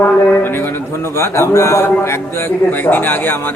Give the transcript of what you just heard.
অনেক অনেক ধন্যবাদ। আমরা কয়েকদিন আগে আমাদের।